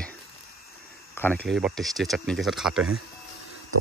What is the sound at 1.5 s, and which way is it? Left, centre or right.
Speech, centre.